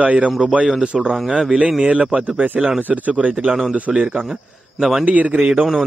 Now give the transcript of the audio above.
1000 ரூபாய் வந்து சொல்கிறாங்க. விலை நேரில் பார்த்து பேசல அனுசரித்து குறைத்துக்கலான்னு வந்து சொல்லியிருக்காங்க. இந்த வண்டி இருக்கிற இடம்னு.